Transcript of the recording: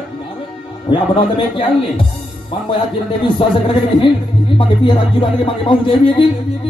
ඔයා මොනවද මේ කියන්නේ? මං ඔයා කියන දේ විශ්වාස කරගෙන ගිහින් මගේ පිය රජුරන්ගේ මගේ මව් දේවියකින්.